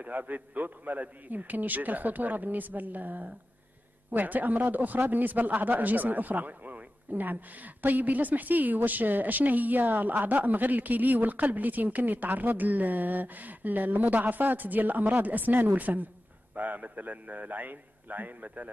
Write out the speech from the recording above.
Aggraver d'autres maladies. يمكن يشكل خطورة بالنسبة ويعطي أمراض أخرى بالنسبة لاعضاء الجسم الأخرى. Oui. نعم. طيب الا سمحتي، واش اشنا هي الأعضاء من غير الكلي والقلب اللي تيمكن يتعرض للمضاعفات ديال الأمراض الأسنان والفم؟ مثلا العين مثلا.